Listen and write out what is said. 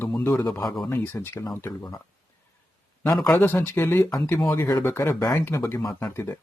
ಮುಂದುವರೆದ ಭಾಗವನ್ನು ಈ ಸಂಚಿಕೆಯಲ್ಲಿ ನಾವು ತಿಳಿಯೋಣ. ನಾನು ಕಳೆದ ಸಂಚಿಕೆಯಲ್ಲಿ ಅಂತಿಮವಾಗಿ ಹೇಳಬೇಕಾದ್ರೆ ಬ್ಯಾಂಕಿನ ಬಗ್ಗೆ ಮಾತನಾಡ್ತಿದ್ದೆ.